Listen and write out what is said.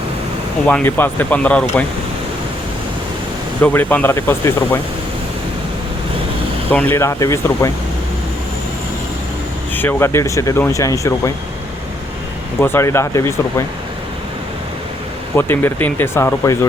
वांगी 5 ते 15 रुपये. ढोबळी 15 ते 35 रुपये. तोंडली 10 ते 20 रुपये. शेवगा 150 ते 280 रुपये. घोसाळी 10 ते 20 रुपये. कोथिंबीर 3 ते 6 रुपये जोडी.